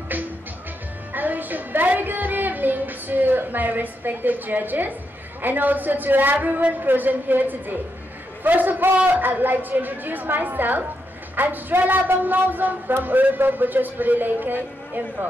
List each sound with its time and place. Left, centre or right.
0.1 s music: right
5.4 s a man's voice: right